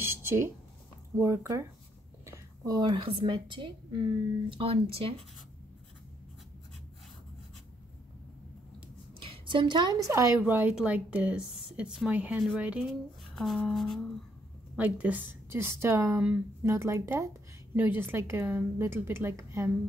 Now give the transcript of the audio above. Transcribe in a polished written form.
Ishchi, worker or xizmatchi, oncha. Sometimes I write like this. It's my handwriting, like this, just not like that, you know, just like a little bit like M.